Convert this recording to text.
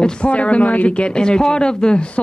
It's part of the magic, ceremony to get energy. It's part of the